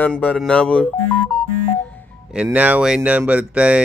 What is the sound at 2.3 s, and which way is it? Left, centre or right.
Speech, centre.